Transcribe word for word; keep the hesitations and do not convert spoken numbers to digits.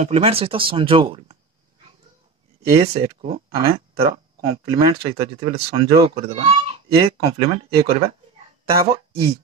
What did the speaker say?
Complement ସହିତ ସଂଯୋଗ କରିବା। ଏ ସେଟ୍କୁ ଆମେ ତାର କମ୍ପ୍ଲିମେଣ୍ଟ ସହିତ ଯେତେବେଳେ ସଂଯୋଗ କରିଦେବା, ଏ କମ୍ପ୍ଲିମେଣ୍ଟ ଏ କରିବା, ତାହା ହେବ ଇ।